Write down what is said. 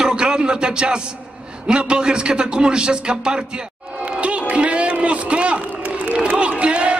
Ретроградната част на Българската комунистическа партия. Тук не е Москва! Тук не е